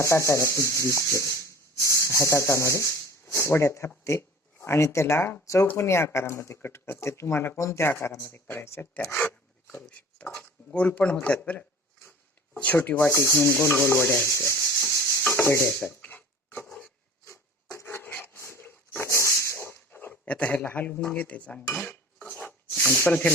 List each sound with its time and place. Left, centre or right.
0.0 s rub: left
1.1 s speech: left
9.1 s filing: centre
9.7 s speech: left
12.5 s rub: left
14.3 s speech: left
14.8 s rub: left
16.0 s a sound: left
17.7 s filing: left
18.0 s wood: left
18.3 s dog: left
20.2 s speech: centre
22.2 s filing: centre
22.9 s rub: left